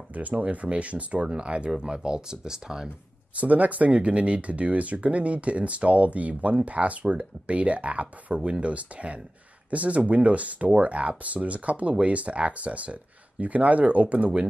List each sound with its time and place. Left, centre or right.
0.1 s speech: right; by 2.9 s centre
3.3 s speech: right